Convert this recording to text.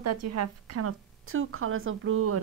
That you have kind of two colors of blue.